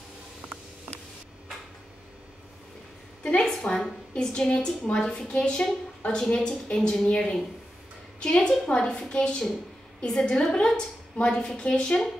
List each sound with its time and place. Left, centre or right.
3.3 s a woman's voice: centre